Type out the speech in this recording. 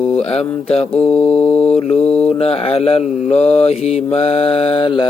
আম তাকুলুনা আলাল্লাহি মা।